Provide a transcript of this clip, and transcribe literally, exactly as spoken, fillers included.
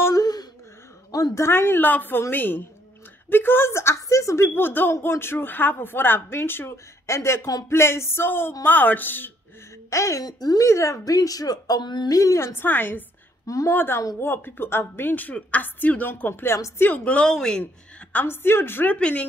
Un- undying love for me. Because I see some people don't go through half of what I've been through and they complain so much. And me that have been through a million times more than what people have been through, I still don't complain. I'm still glowing. I'm still dripping in.